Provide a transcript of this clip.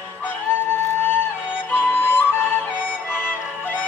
(no speech)